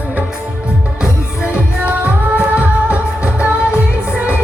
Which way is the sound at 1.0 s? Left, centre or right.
Centre.